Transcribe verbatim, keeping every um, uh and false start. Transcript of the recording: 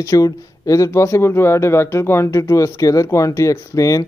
Is it possible to add a vector quantity to a scalar quantity? Explain.